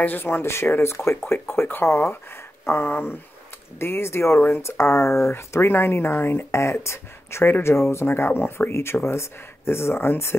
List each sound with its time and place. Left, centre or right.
0.0 s speech: left
2.6 s a sound: left
3.8 s speech: left